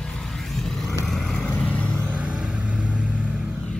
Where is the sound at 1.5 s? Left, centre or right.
Left.